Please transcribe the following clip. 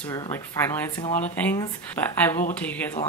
We're like finalizing a lot of things, but I will take you guys along.